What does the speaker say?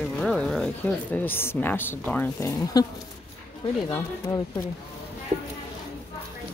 Really, really cute. They just smashed the darn thing. Pretty though, really pretty.